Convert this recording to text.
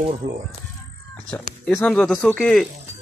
اوورفلو ہے۔ اچھا، ایہہ سانوں دسو کہ۔